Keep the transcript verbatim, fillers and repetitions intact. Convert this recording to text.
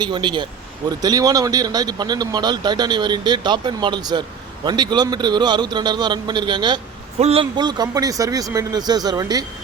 வண்டிங்க. ஒரு தெளிவான வண்டி. ரெண்டாயிரத்தி பன்னெண்டு model, titanium variant, top end model sir. வண்டி கிலோமீட்டர் வெறும் அறுபத்தி ரெண்டாயிரம் தான் ரன் பண்ணியிருக்காங்க. Full and full company service மெயின்டெனன்ஸே sir வண்டி.